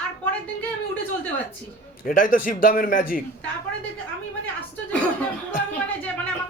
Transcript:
পরের দিনকে আমি উঠে চলতে পারছি। এটাই তো শিবধামের ম্যাজিক। তারপরে দেখে আমি মানে আশ্চর্য হয়ে গেলাম, পুরো আমি মানে যে মানে আমাকে।